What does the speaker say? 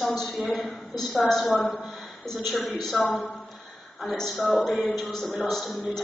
Songs for you. This first one is a tribute song, and it's for all the angels that we lost in the New.